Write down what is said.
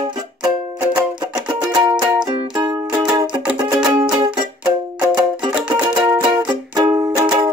(no speech)